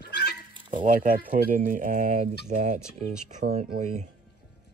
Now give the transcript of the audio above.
But like I put in the ad, that is currently